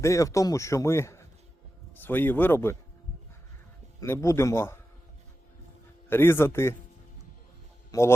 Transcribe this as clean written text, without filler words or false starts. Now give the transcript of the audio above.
Ідея в тому, що ми свої вироби не будемо різати.